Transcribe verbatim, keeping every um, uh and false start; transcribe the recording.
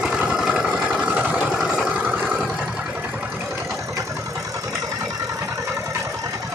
(no speech)